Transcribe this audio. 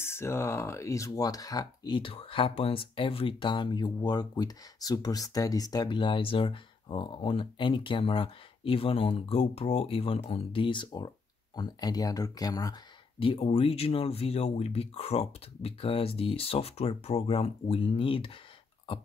Is what it happens every time you work with SuperSteady stabilizer on any camera, even on GoPro, even on this or on any other camera. The original video will be cropped because the software program will need a